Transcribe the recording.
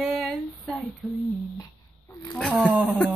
And cycling. Oh.